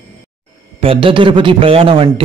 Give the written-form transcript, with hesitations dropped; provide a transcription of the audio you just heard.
పెద్ద తిరుపతి ప్రయాణం అంటే.